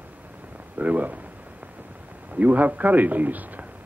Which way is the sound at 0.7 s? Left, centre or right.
Right.